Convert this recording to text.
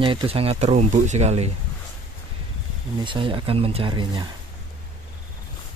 Itu sangat terumbuk sekali. Ini saya akan mencarinya.